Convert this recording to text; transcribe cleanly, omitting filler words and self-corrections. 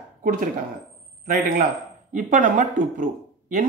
கொடுத்துருக்காங்க. ரைட்டுங்களா? இப்போ நம்ம டு ப்ரூவ் என்ன?